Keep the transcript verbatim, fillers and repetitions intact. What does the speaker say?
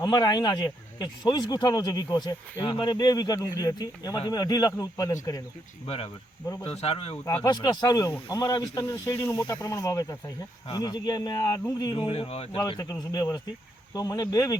અમારા અહીંના છે કે ચોવીસ ગુઠાનો જે વીઘો છે, એવી મારે બે વીઘા ડુંગળી હતી, એમાંથી મેં અઢી લાખનું ઉત્પાદન કરેલું. બરાબર. બરોબર. તો સારું એવું ઉત્પાદન. આ ફર્સ્ટ ક્લાસ સારું એવું. અમારા વિસ્તારની અંદર શેરડીનું મોટા પ્રમાણમાં વાવેતર થાય છે, એની જગ્યાએ મેં આ ડુંગળીનું ડુંગળીનું વાવેતર વાવેતર કર્યું છું બે વર્ષથી, તો મને બે વીઘા.